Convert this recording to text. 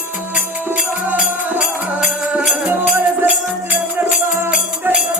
సర్పంచ్ అన్నాడు.